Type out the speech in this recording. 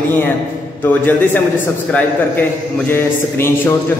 लिए हैं। तो जल्दी से मुझे सब्सक्राइब करके मुझे स्क्रीनशॉट जो।